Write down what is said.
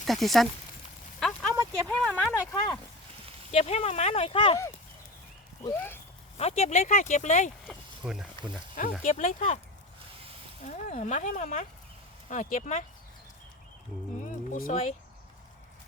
Titta, Tissan. เอามาเก็บให้มาม่าหน่อยค่ะ เก็บให้มาม่าหน่อยค่ะอุ๊ยเอาเก็บเลยค่ะ เก็บเลย คุณนะคุณนะคุณนะ เอาเก็บเลยค่ะมาให้มาม่าเก็บมา ผู้ซอย